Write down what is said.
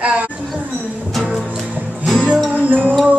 You don't know.